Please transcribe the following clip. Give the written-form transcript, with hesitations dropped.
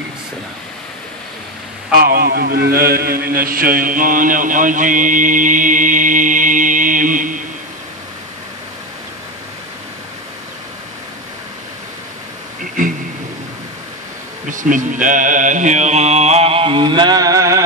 السلام. أعوذ بالله من الشيطان الرجيم. بسم الله الرحمن.